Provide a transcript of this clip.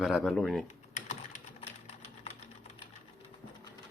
Beraberle oynayın.